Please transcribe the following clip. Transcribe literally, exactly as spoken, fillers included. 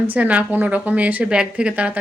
না, কোনো রকমে এসে ব্যাগ থেকে তাড়াতাড়ি।